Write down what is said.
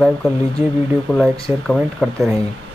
कर लीजिए, वीडियो को like share comment करते रहें।